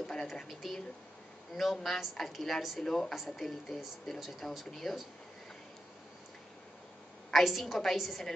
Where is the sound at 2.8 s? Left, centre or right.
Centre.